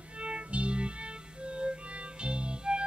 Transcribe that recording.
(no speech)